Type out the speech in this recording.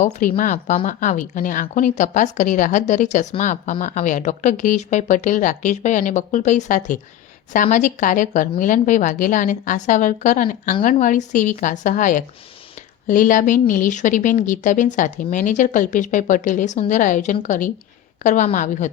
ફ્રીમાં આપવામાં આવી અને આંખોની તપાસ કરી રાહત દરે ચશ્મા આપવામાં આવ્યા. ડોક્ટર ગિરીશભાઈ પટેલ, રાકેશભાઈ અને બકુલભાઈ સાથે સામાજિક કાર્યકર મિલનભાઈ વાઘેલા અને આશા વર્કર અને આંગણવાડી સેવિકા સહાયક લીલાબેન, નીલેશ્વરીબેન, ગીતાબેન સાથે મેનેજર કલ્પેશભાઈ પટેલે સુંદર આયોજન કરવામાં આવ્યું હતું.